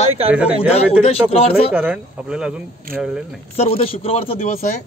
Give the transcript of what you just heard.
या व्यतिरिक्त कुठलंही कारण आपल्याला अजून मिळालेलं नाही. सर, उद्या शुक्रवारचा दिवस आहे.